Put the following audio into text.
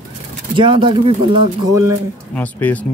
जहाँ तक भी पल्ला खोल लें। हाँ, स्पेस नहीं।